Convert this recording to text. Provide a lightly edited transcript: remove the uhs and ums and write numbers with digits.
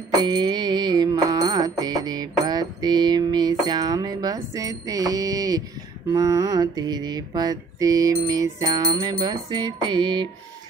माँ तेरे पत्ते में श्याम बसते, माँ तेरे पत्ते में श्याम बसते।